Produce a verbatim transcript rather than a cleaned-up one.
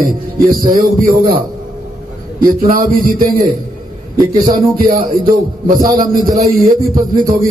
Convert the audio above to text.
ये सहयोग भी होगा, ये चुनाव भी जीतेंगे, ये किसानों की जो मसाल हमने जलाई ये भी प्रज्वलित होगी।